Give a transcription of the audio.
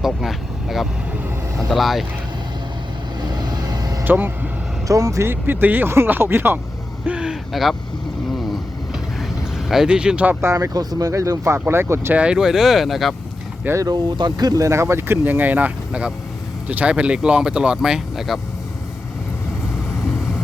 ตกไงนะครับ อันตราย ชมพี่ตีของเราพี่น้อง นะครับ ใครที่ชื่นชอบตาไมโครเสมอก็อย่าลืมฝากกดไลค์กดแชร์ให้ด้วยเด้อนะครับ เดี๋ยวจะดูตอนขึ้นเลยนะครับ ว่าจะขึ้นยังไงนะครับ จะใช้แผ่นเหล็กรองไปตลอดไหมนะครับ